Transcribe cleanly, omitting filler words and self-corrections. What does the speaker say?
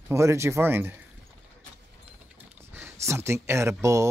What did you find? Something edible.